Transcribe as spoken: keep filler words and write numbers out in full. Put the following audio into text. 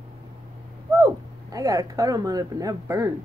Whoa! I got a cut on my lip and that burned.